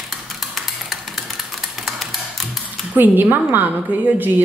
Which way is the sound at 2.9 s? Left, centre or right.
Right.